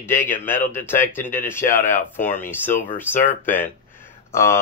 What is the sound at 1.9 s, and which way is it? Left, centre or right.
Speech, left.